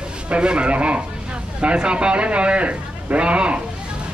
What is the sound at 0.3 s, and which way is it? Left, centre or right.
Speech, right.